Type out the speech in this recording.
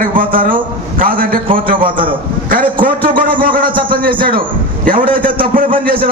పోతారు, కాదంటే కోర్టుకు పోతారు. కానీ కోర్టు కూడా పోకుండా చట్టం చేశాడు. ఎవడైతే తప్పుడు పని చేశాడో.